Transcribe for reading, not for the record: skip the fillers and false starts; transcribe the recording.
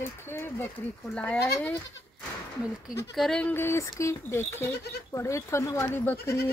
देखिए बकरी को लाया है, मिल्किंग करेंगे इसकी। देखिए बड़े थन वाली बकरी।